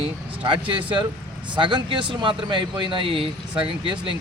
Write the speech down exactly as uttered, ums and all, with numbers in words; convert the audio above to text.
Start చేశారు. సగం కేసులు మాత్రమే అయిపోయినాయి. సగం కేసులు.